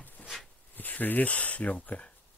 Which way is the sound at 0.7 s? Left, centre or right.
Left.